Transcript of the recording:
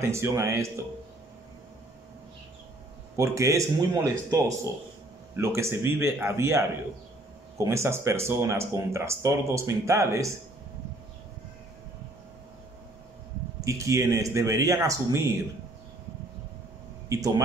Atención a esto, porque es muy molestoso lo que se vive a diario con esas personas con trastornos mentales y quienes deberían asumir y tomar.